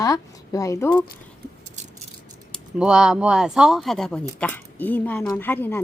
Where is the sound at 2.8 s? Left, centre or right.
Centre.